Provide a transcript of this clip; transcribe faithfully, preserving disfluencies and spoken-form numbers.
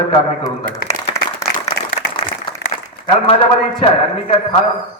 काम मी करून दाखवेल, कारण माझ्यामध्ये इच्छा आहे आणि मी काय फार.